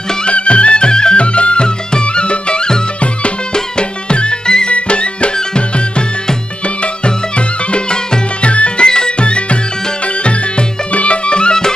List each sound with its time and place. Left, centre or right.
0.2 s music: left
1.1 s music: left
8.8 s music: left
10.9 s music: left